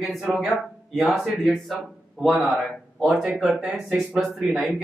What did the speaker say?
Cancel हो गया, यहाँ से डिजिट सम 1 आ रहा है। और चेक करते हैं, 6 + 3 9।